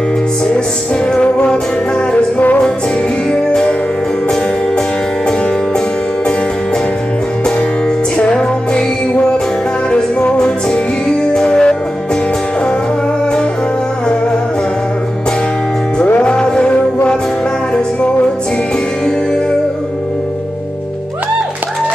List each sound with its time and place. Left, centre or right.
1.1 s music: centre
2.1 s music: left
3.3 s music: centre
8.2 s music: left
10.3 s music: centre
16.2 s music: left